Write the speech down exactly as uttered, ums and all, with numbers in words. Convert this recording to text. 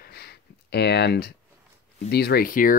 And these right here.